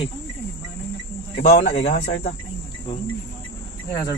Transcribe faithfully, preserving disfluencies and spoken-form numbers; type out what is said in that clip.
Kibaw na kay gahasar ta. Oh. Kaya.